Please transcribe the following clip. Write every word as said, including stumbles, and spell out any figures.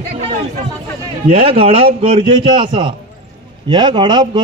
हे घडप गरजेचें आसा, हे घडप.